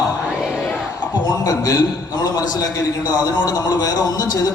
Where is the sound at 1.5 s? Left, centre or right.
Left.